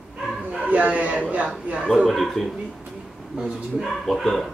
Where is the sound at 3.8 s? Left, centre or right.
Centre.